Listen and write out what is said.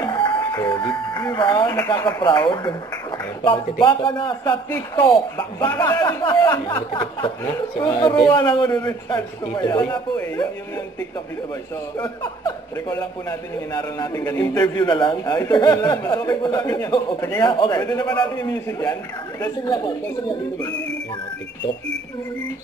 Solid. Di ba? Nakaka-proud. Ayan pa, magti-TikTok. Bakbaka na sa TikTok! Bakbaka na, Tito Boy! Ayan, magti-TikTok na si Alden. Tuturuan ako ni Richard Si Tito Boy. Kaya nga po eh, yung TikTok, Tito Boy. So, recall lang po natin yung inaral natin kanina. Interview na lang. Ah, interview lang. Mas okay po sa akin yan. Sige nga, okay. Pwede naman natin yung music yan. Testing lang po, testing lang, Tito Boy. Ayan, oh, TikTok.